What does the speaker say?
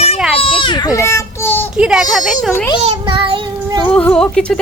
আজকে ঠিক হয়ে গেছে। কি দেখাবে তুমি? ও কিছু।